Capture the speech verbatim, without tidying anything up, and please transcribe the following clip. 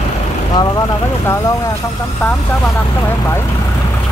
Rồi bà con nào có nhu cầu luôn nha, không tám tám sáu ba năm sáu bảy không bảy.